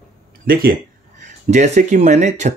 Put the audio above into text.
देखिए, जैसे कि मैंने